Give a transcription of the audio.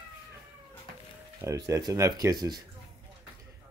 That's enough kisses.